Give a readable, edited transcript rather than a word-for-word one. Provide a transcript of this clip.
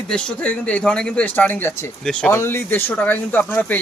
150 থেকে কিন্তু এই ধরনের কিন্তু স্টার্টিং যাচ্ছে। 150 টাকা। অনলি 150 টাকায় কিন্তু আপনারা পেয়ে।